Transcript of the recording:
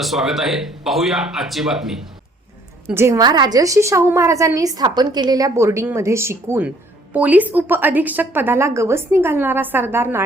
स्वागत आहे. पाहूया आजची बातमी. जेव्हा राजर्षी शाहू महाराजांनी स्थापन केलेल्या बोर्डिंगमध्ये शिकून पोलीस उपअधीक्षक पदाला गवसणी घालणारा सरदार.